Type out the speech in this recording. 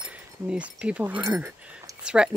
And these people were threatening.